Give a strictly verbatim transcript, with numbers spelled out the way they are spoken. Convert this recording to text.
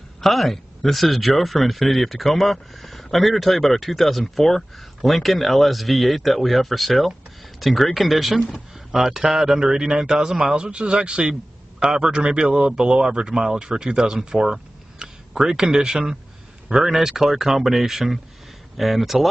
Hi, this is Joe from Infiniti of Tacoma. I'm here to tell you about our two thousand four Lincoln L S V eight that we have for sale. It's in great condition, a tad under eighty-nine thousand miles, which is actually average or maybe a little below average mileage for a two thousand four. Great condition, very nice color combination, and it's a lot.